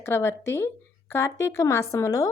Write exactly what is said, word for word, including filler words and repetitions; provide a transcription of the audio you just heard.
చక్రవర్తి కార్తీక మాసములో.